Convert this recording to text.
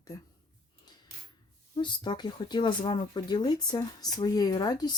Ось так я хотіла з вами поділитися своєю радістю.